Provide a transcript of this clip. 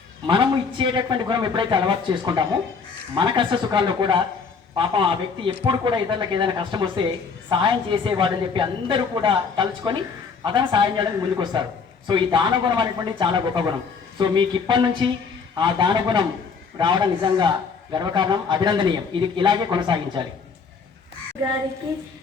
మనము ఇచ్చేటటువంటి గుణం ఎప్పుడైతే అలవాటు చేసుకుంటామో మన కష్ట సుఖాల్లో కూడా పాపం ఆ వ్యక్తి ఎప్పుడు కూడా ఇతరులకు ఏదైనా కష్టం వస్తే సహాయం చేసేవాడని చెప్పి అందరూ కూడా తలుచుకొని అతను సహాయం చేయడానికి ముందుకు వస్తారు. సో ఈ దాన గుణం అనేటువంటి చాలా గొప్ప గుణం. సో మీకు ఇప్పటి నుంచి ఆ దాన గుణం రావడం నిజంగా గర్వకారణం, అభినందనీయం. ఇది ఇలాగే కొనసాగించాలి. గారికి.